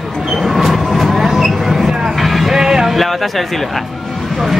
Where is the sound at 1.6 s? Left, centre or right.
Centre.